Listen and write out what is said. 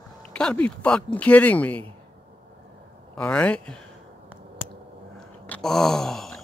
Gotta be fucking kidding me. All right. Oh.